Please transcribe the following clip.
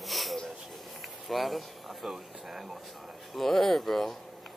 Sell that shit. What happened? I feel what you're saying. I ain't gonna sell that shit. Word, bro.